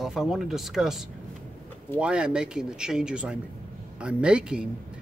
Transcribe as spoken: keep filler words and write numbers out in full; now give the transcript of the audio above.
I want to discuss why I'm making the changes I'm, I'm making.